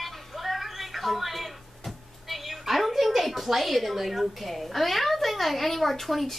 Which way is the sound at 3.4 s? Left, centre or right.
Centre.